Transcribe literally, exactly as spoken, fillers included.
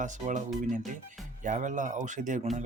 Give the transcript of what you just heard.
ದಾಸವಾಳ ಹೂವಿನಲ್ಲಿ ಯಾವೆಲ್ಲ ಔಷಧೀಯ ಗುಣ.